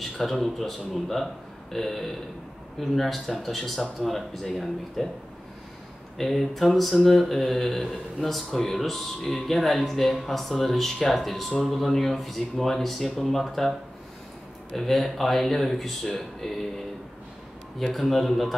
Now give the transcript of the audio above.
Karın ultrasonunda üriner sistem taşı saptanarak bize gelmekte. Tanısını nasıl koyuyoruz? Genellikle hastaların şikayetleri sorgulanıyor, fizik muayenesi yapılmakta ve aile öyküsü, yakınlarında